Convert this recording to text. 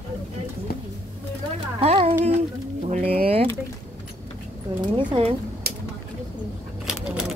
Hai. Boleh. Boleh ini sayang.